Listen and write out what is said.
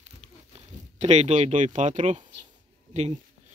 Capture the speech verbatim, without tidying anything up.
trei doi doi patru din.